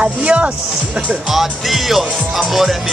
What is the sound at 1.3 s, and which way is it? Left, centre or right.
Speech, centre.